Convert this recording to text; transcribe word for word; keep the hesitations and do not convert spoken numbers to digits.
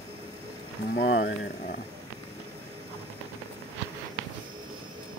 Maya.